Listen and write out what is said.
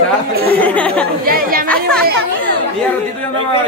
Ya me dijo. Y al ratito ya andaba.